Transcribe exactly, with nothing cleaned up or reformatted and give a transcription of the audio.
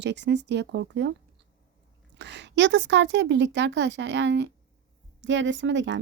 Diye korkuyor. Yıldız kartıyla birlikte arkadaşlar, yani diğer desteme de gelmiş.